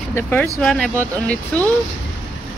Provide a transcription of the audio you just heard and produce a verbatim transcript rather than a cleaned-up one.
The first one, I bought only two.